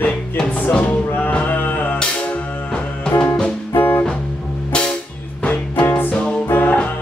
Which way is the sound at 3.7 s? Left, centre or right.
Left.